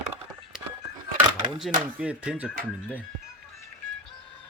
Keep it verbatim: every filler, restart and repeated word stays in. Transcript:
나온 지는 꽤 된 제품인데.